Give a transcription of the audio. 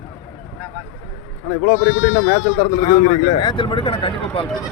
ஆனால் இவ்வளோ பெரிய குட்டி இன்னும் மேய்ச்சல் தரத்தில் இருக்குதுங்கிறீங்களே. மேய்ச்சல் மட்டும் நான் கண்டிப்பாக பால்.